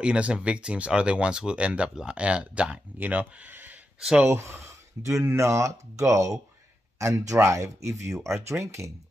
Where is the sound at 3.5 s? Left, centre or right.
Right.